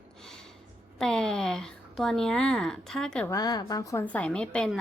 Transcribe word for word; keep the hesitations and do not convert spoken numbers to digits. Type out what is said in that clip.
แต่ตัวเนี้ยถ้าเกิดว่าบางคนใส่ไม่เป็น